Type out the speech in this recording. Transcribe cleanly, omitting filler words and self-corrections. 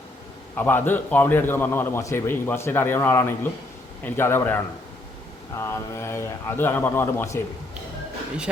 അപ്പോൾ അത് കോമഡി എടുക്കണം പറഞ്ഞാൽ വളരെ മോശമായി പോയി. എനിക്ക് പേഴ്സണലായിട്ട് അറിയാവുന്ന ആളാണെങ്കിലും എനിക്കതേ പറയാനുള്ളൂ. അത് അങ്ങനെ പറഞ്ഞ വളരെ മോശമായി പോയി.